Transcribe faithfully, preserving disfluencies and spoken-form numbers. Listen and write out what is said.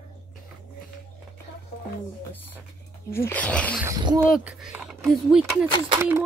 All of us. Look, his weakness is team.